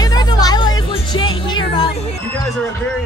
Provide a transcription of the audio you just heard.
Hey there, Delilah is legit here, bro. You guys are a very